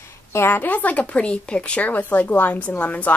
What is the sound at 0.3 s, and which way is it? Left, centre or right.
Speech, left.